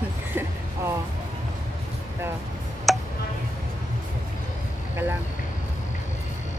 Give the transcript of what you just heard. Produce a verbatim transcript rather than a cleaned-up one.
Oh. Ito. Teka lang.